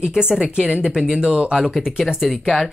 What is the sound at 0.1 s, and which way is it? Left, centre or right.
Speech, centre.